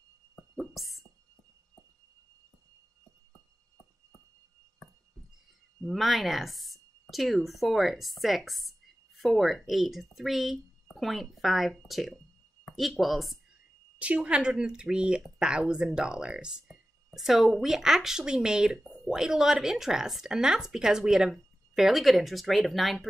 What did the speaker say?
Oops. Minus 246,483.52 equals $203,000. So we actually made quite a lot of interest, and that's because we had a fairly good interest rate of 9%.